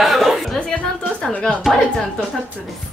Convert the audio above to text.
私が担当したのがまるちゃんとタッツです。